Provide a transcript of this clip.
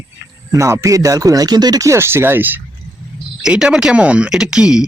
না, P8 dial করি নাই, কিন্তু এটা কি আসছে গাইস? এইটা আবার কেমন? এটা কি?